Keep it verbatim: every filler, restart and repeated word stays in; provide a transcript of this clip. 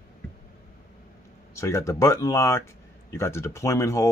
So you got the button lock, you got the deployment hole.